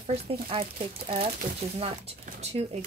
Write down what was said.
First thing I picked up, which is not too